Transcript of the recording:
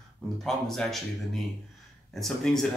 when the problem is actually the knee. And some things that